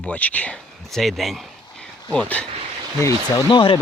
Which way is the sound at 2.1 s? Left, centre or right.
Left.